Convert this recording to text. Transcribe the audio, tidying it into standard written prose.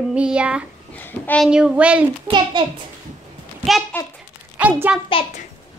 Mia, and you will get it. Get it. And jump it.